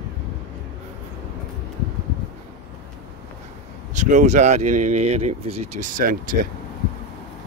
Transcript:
Screws hiding in here in visitor centre.